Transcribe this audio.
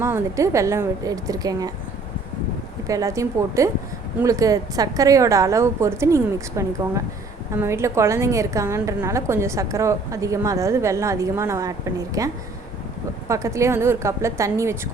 வந்துட்டு வெல்லம் எடுத்திருக்கேங்க. இப்போ எல்லாத்தையும் போட்டு உங்களுக்கு சர்க்கரையோட அளவு பொறுத்து நீங்கள் மிக்ஸ் பண்ணிக்கோங்க. நம்ம வீட்டில் குழந்தைங்க இருக்காங்கன்றனால கொஞ்சம் சர்க்கரை அதிகமாக, அதாவது வெல்லம் அதிகமாக நான் ஆட் பண்ணியிருக்கேன். பக்கத்துலேயே வந்து ஒரு கப்பில் தண்ணி வச்சுக்கோங்க.